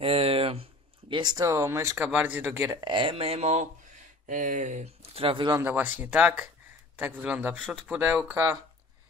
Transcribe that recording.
Jest to myszka bardziej do gier MMO, która wygląda właśnie tak. Tak wygląda przód pudełka.